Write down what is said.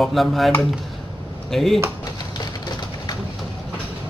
152 mình nghỉ.